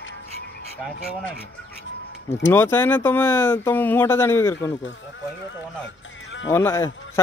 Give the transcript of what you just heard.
ନ ଚାହିଁଲେ ତମେ ତମ ମୁହଁଟା ଜାଣିବେ କିରକମ ଲୋକ। ଅନା।